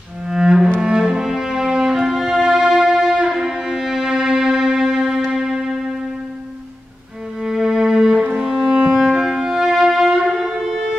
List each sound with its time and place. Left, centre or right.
0.3 s music: centre
7.4 s music: centre